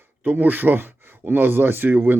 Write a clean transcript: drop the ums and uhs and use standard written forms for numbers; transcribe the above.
Тому що у нас з Асією.